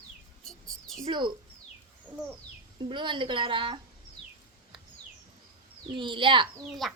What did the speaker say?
Blue. Blue എന്ത് കളറാ? നീല. നീല.